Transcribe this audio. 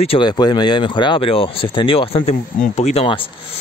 Dicho que después del mediodía mejoraba, pero se extendió bastante un poquito más.